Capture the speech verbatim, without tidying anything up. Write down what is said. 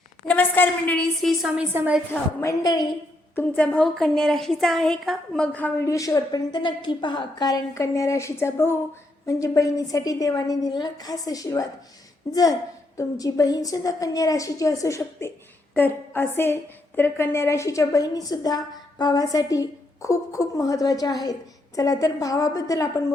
नमस्कार मंडळी, श्री स्वामी समर्थ. मंडळी, तुमचा भाऊ कन्या राशीचा आहे का? मग हा व्हिडिओ शेवटपर्यंत नक्की पहा, कारण कन्या राशीचा भाऊ म्हणजे बहिणीसाठी देवाने दिलेला खास आशीर्वाद. जर तुमची बहीणसुद्धा कन्या राशीची असू शकते, तर असेल तर कन्या राशीच्या बहिणीसुद्धा भावासाठी खूप खूप महत्त्वाच्या आहेत. चला तर भावाबद्दल आपण.